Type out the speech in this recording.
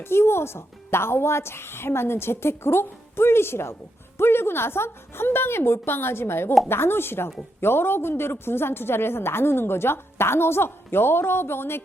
끼워서 나와 잘 맞는 재테크로 불리시라고. 불리고 나선 한 방에 몰빵하지 말고 나누시라고. 여러 군데로 분산 투자를 해서 나누는 거죠. 나눠서 여러 번의.